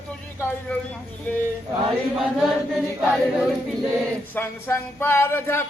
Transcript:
तुझी काळी डोळी पिले. काळी मांजर तुझी काळी डोळी पिले. सांग सांग पारध्या.